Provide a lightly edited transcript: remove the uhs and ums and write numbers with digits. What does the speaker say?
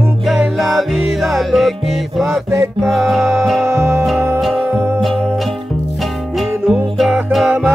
Nunca en la vida lo quiso aceptar y nunca jamás.